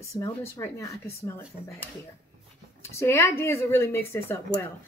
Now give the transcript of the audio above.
Smell this right now. I can smell it from back here. So the idea is to really mix this up well.